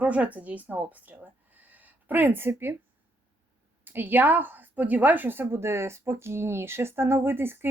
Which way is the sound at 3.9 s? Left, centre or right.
Right.